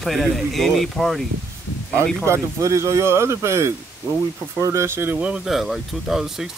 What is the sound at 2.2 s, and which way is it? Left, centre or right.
Speech, right.